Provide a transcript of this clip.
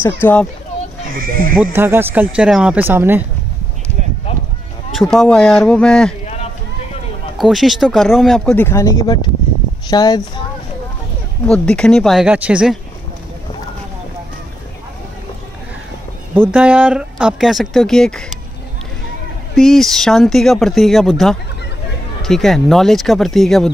सकते हो आप, बुद्धा का स्कल्पचर है वहाँ पे सामने छुपा हुआ है यार। वो मैं कोशिश तो कर रहा हूँ मैं आपको दिखाने की, बट शायद वो दिख नहीं पाएगा अच्छे से। बुद्धा यार आप कह सकते हो कि एक पीस, शांति का प्रतीक है बुद्धा, ठीक है, नॉलेज का प्रतीक है बुद्धा।